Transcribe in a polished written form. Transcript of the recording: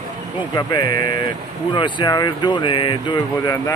Comunque vabbè, uno che si chiama Verdone dove poteva andare?